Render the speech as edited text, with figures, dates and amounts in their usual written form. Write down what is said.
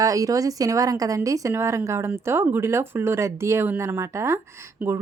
ఈరోజు శనివారం కదండి. శనివారం కావడంతో గుడిలో ఫుల్ రద్దీయే ఉందన్నమాట.